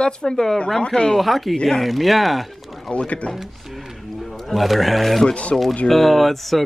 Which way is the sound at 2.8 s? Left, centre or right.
Left.